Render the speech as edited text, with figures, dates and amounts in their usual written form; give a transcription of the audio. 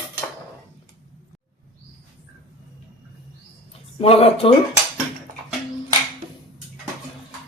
மிளகாத்தூள்.